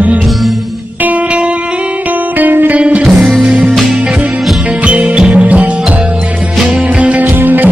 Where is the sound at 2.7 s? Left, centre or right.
Right.